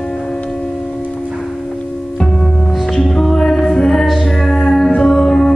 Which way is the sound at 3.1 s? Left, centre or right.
Centre.